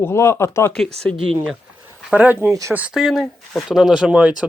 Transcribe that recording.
Угла атаки сидіння. Передньої частини, от вона нажимається.